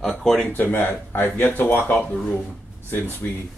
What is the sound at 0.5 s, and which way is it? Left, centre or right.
Speech, left.